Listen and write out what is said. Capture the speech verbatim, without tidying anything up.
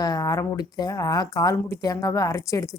அரை மூடி தே கால் மூடி தேங்காவை அரைச்சி எடுத்து.